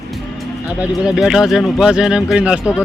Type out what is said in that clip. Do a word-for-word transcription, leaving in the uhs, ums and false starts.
આ બાજુ બધા બેઠા છે અને ઊભા છે અને એમ કરી નાસ્તો.